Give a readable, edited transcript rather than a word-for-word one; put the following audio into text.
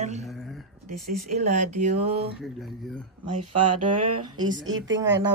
This is Eladio, my father. He's eating right now.